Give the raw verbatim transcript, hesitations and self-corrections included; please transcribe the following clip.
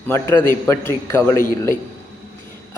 மற்றதை பற்றி கவலை இல்லை.